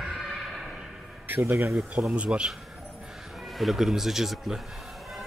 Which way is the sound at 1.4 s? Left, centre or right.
Right.